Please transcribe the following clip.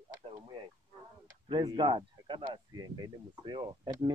Ataĩwe Mwĩai. Praise God. Eka nasye Ngai nĩ mũseo. Let me